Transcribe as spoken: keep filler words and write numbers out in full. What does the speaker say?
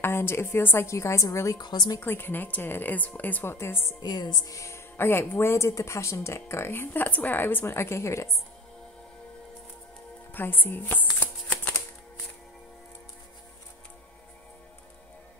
And it feels like you guys are really cosmically connected is, is what this is. Okay, where did the passion deck go? That's where I was. Okay, here it is. Pisces.